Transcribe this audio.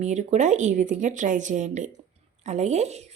మీరు కూడా ఈ విధంగా ట్రై చేయండి. అలాగే.